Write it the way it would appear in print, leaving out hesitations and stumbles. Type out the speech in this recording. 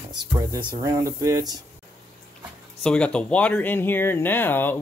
Spread this around a bit. So we got the water in here. Now